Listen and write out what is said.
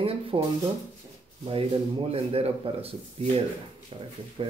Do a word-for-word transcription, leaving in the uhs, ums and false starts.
En el fondo va a ir el molendero para su piedra, para que pueda.